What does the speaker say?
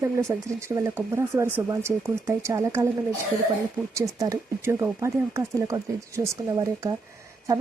సంచరించడం వల్ల కుంభరాశి వారి శుభాలు చేకూరుస్తాయి. చాలా కాలంగా నిలిచిపోయిన పనులు పూర్తి చేస్తారు. ఉద్యోగ ఉపాధి అవకాశాల కోసం ఎదురు చూసుకున్న వారి యొక్క.